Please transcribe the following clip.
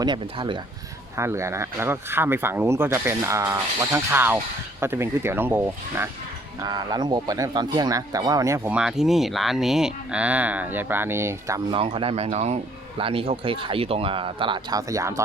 เนี่ยเป็นท่าเรือนะแล้วก็ข้ามไปฝั่งนู้นก็จะเป็น วัดค้างคาว ก็จะเป็นก๋วยเตี๋ยวน้องโบนะ ร้านน้องโบเปิดตั้งแต่ตอนเที่ยงนะ แต่ว่าวันนี้ผมมาที่นี่ร้านนี้ ยายปราณีจำน้องเขาได้ไหมน้องร้านนี้เขาเคยขายอยู่ตรงตลาดชาวสยามตอน